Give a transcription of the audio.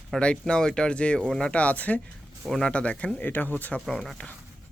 Right now এটার যে ওড়নাটা আছে, ওড়নাটা দেখেন, এটা হচ্ছে আপনার ওড়নাটা।